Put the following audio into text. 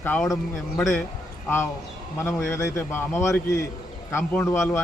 కావడం వెంబడే మనం ఏదైతే అమ్మవారికి కాంపౌండ్ వాళ్ళు.